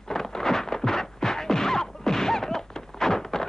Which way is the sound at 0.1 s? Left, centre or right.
Centre.